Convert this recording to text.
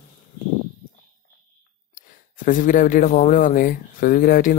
Specific ഗ്രാവിറ്റിയുടെ formula പറഞ്ഞേ. Specific gravity.